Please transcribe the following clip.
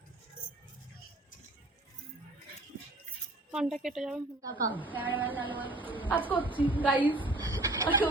কানটা কেটে যাবে। আজ করছি গাইস।